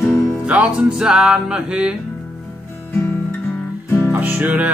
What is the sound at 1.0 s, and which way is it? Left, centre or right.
Music, centre.